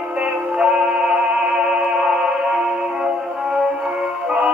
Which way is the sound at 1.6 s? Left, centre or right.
Centre.